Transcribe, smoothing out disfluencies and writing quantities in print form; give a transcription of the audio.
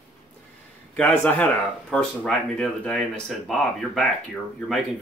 Guys, I had a person write me the other day and they said, Bob, you're back. You're making